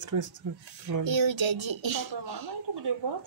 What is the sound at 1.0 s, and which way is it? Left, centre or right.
Speech, right.